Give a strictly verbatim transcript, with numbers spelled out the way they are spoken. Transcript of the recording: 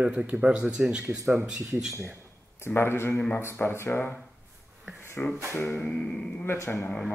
Taki bardzo ciężki stan psychiczny. Tym bardziej, że nie ma wsparcia wśród leczenia.